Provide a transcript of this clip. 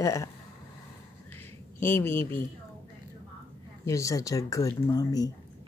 Hey, baby. You're such a good mommy.